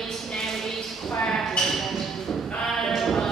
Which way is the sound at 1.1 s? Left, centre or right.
Centre.